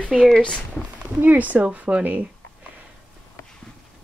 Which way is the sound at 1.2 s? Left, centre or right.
Right.